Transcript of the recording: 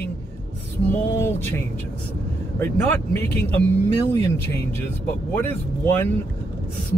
Small changes, right? Not making a million changes, but what is one small